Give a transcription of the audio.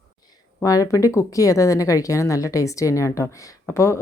വാഴപ്പിണ്ടി കുക്ക് ചെയ്യാതെ തന്നെ കഴിക്കാനും നല്ല ടേസ്റ്റ് തന്നെയാണ് കേട്ടോ. അപ്പോൾ.